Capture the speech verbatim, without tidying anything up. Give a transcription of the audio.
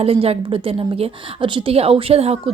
Challenge ಆಗಿಬಿಡುತ್ತೆ ನಮಗೆ. ಅದ್ರ ಜೊತೆಗೆ ಔಷಧ ಹಾಕೋದು.